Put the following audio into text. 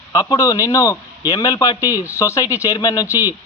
అప్పుడు నిన్ను ML party society chairman నుంచి